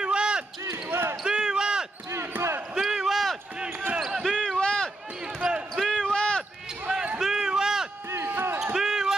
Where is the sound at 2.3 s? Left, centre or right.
Right.